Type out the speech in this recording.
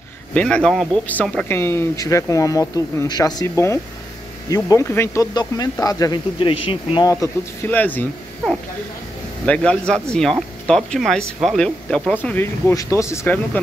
Bem legal, uma boa opção para quem tiver com uma moto com um chassi bom. E o bom é que vem todo documentado, já vem tudo direitinho, com nota, tudo filezinho. Pronto. Legalizadozinho, ó. Top demais, valeu. Até o próximo vídeo. Gostou? Se inscreve no canal.